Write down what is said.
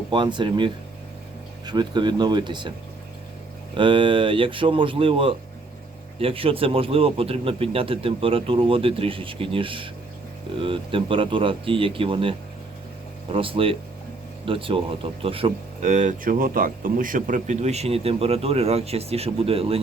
Панцир міг швидко відновитися. Якщо це можливо, потрібно підняти температуру води трішечки, ніж температура ті, які вони росли до цього. Тобто, щоб чого так? Тому що при підвищеній температурі рак частіше буде линяти.